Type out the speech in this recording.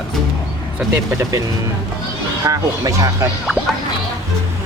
สเต็ปก็จะเป็น 56 ไม่ชักครับ